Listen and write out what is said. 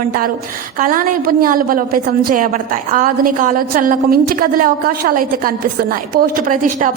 ఉంటారు. కళా నైపుణ్యాలు బలోపేతం చేయబడతాయి. ఆధునిక ఆలోచనలకు మించి కదిలే అవకాశాలు అయితే కనిపిస్తున్నాయి. పోస్టు ప్రతిష్ట.